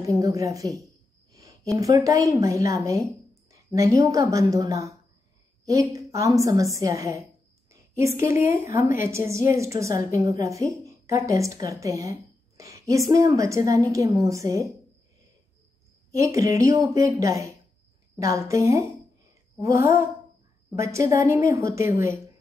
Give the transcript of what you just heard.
साल्पिंगोग्राफी। Infertile महिला में नलियों का बंद होना एक आम समस्या है। इसके लिए हम HSG या हिस्टेरोसाल्पिंगोग्राफी का टेस्ट करते हैं। इसमें हम बच्चेदानी के मुंह से एक radio OPEC die डालते हैं। वह बच्चेदानी में होते हुए।